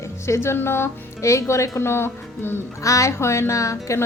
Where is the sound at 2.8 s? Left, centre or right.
Left.